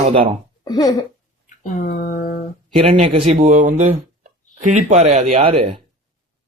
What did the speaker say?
அவதாரம்? ஹிரண்ய கசிபுவை வந்து கிழிப்பாரே, அது யாரு?